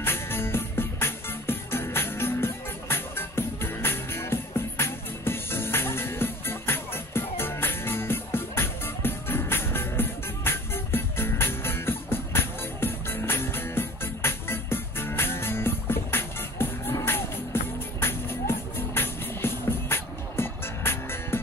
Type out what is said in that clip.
(no speech)